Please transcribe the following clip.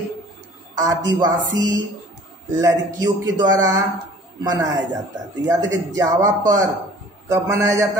आदिवासी लड़कियों के द्वारा मनाया जाता है। तो याद रखिए जावा पर्व कब मनाया जाता है?